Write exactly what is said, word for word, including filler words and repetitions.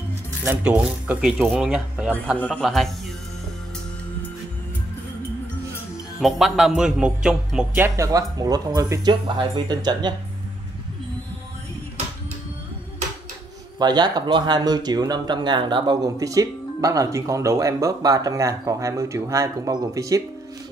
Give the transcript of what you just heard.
Anh em chuộng cực kỳ chuộng luôn nha, vì âm thanh nó rất là hay. Một bát ba mươi, một chung, một chép cho các bác, một lỗ thông hơi phía trước và hai vi tinh chỉnh nha. Và giá cặp loa hai mươi triệu năm trăm ngàn đã bao gồm phí ship. Bác nào chuyển khoản đủ em bớt ba trăm ngàn, còn hai mươi triệu hai cũng bao gồm phí ship.